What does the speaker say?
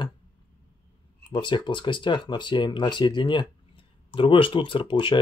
Во всех плоскостях, на всей длине. Другой штуцер получается.